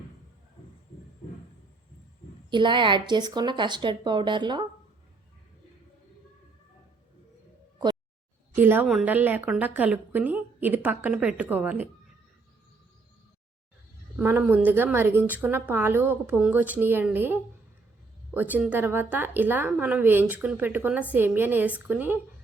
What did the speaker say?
ఇలా యాడ్ చేసుకున్న కస్టర్డ్ పౌడర్లో ఇలా ఉండలు లేకుండా కలుపుకుని ఇది పక్కన పెట్టుకోవాలి. మనం ముందుగా మరిగించుకున్న పాలు ఒక పొంగు వచ్చినాయండి. వచ్చిన తర్వాత ఇలా మనం వేయించుకుని పెట్టుకున్న సేమియాని వేసుకుని.